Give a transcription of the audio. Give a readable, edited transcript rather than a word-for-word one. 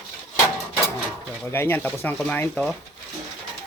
So, kagaya niyan, tapos nang kumain to.